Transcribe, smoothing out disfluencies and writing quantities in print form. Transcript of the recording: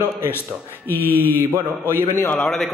Esto. Y bueno, hoy he venido a la hora de